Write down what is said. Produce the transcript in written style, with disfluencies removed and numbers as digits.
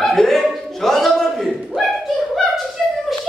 Папір? Що за папір? Ой, такий хлопчик, я не.